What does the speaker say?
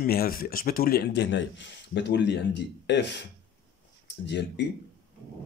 نسميها V. اش بتولي عندي هنايا؟ بتولي عندي f ديال u.